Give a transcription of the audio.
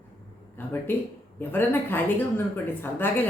కాబట్టి ఎవరైనా ఖాళీగా ఉందనుకోండి, సరదాగా.